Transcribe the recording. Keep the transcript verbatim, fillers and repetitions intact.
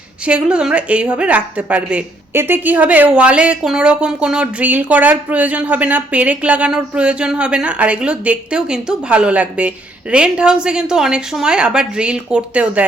সেগুলো তোমরা এইভাবে রাখতে পারবে। এতে কি হবে, ওয়ালে কোনো রকম কোনো ড্রিল করার প্রয়োজন হবে না, পেরেক লাগানোর প্রয়োজন হবে না, আর এগুলো দেখতেও কিন্তু ভালো লাগবে। রেন্ট হাউসে কিন্তু অনেক সময় আবার ড্রিল করতেও দেয়।